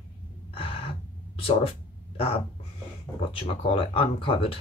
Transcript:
sort of, what you call it, uncovered.